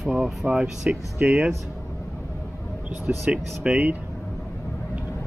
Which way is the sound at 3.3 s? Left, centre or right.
Centre.